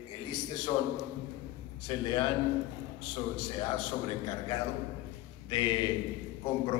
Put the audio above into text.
El ISSSTESON se ha sobrecargado de compromisos.